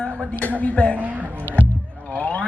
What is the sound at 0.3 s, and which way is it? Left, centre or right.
Speech, left.